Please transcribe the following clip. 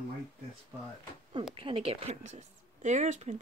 Like this, but I'm trying to get Princess. There's Princess.